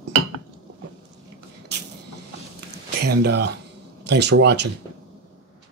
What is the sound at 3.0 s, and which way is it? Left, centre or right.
Speech, right.